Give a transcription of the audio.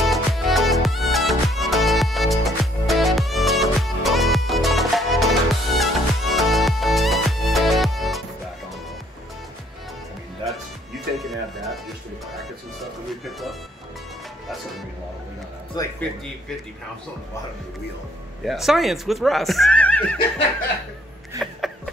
Back on though. I mean, that's, you take and add that just to the brackets and stuff that we picked up. That's gonna be a lot of weight on that. It's like 50 pounds on the bottom of the wheel. Yeah. Science with Russ.